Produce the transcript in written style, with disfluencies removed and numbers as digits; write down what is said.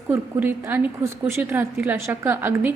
कुरकुरीत आणि खुसखुशीत राहतील अशा अगदी.